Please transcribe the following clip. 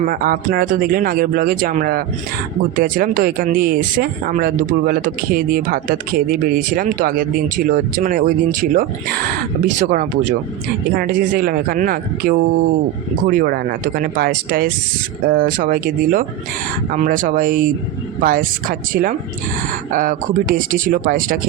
আপনারা তো দেখলেন আগের ব্লগে যে আমরা ঘুরতে গেছিলাম। তো এখান দিয়ে এসে আমরা দুপুরবেলা তো খেয়ে দিয়ে ভাত টাত খেয়ে দিয়ে বেরিয়েছিলাম। তো আগের দিন ছিল হচ্ছে, মানে ওই দিন ছিল বিশ্বকর্মা পুজো। এখানে একটা জিনিস দেখলাম, এখানে না কেউ ঘুড়ি ওড়ায় না। তো এখানে পায়েস টায়েস সবাইকে দিল, আমরা সবাই পায়েস খাচ্ছিলাম। খুবই টেস্টি ছিল পায়েসটা খেয়ে।